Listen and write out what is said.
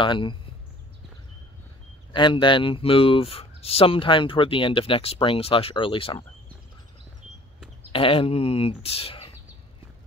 Done. And then move sometime toward the end of next spring slash early summer. And